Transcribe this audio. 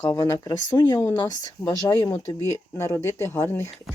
вона красуня у нас. Бажаємо тобі народити гарних.